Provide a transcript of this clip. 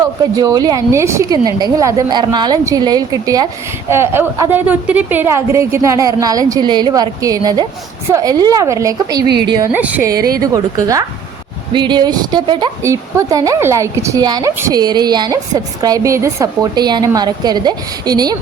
ഒക്കെ ജോലി അന്വേഷിക്കുന്നുണ്ടെങ്കിൽ, അതും എറണാകുളം ജില്ലയിൽ കിട്ടിയാൽ, അതായത് ഒത്തിരി പേര് ആഗ്രഹിക്കുന്നതാണ് എറണാകുളം ജില്ലയിൽ വർക്ക് ചെയ്യുന്നത്. സോ എല്ലാവരിലേക്കും ഈ വീഡിയോ ഒന്ന് ഷെയർ ചെയ്ത് കൊടുക്കുക. വീഡിയോ ഇഷ്ടപ്പെട്ട ഇപ്പോൾ തന്നെ ലൈക്ക് ചെയ്യാനും ഷെയർ ചെയ്യാനും സബ്സ്ക്രൈബ് ചെയ്ത് സപ്പോർട്ട് ചെയ്യാനും മറക്കരുത്. ഇനിയും.